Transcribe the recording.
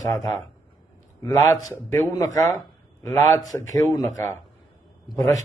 साधा. लाच देऊ नका, लाच घेऊ नका. भ्रष्ट.